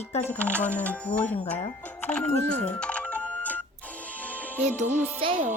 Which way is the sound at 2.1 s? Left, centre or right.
Left.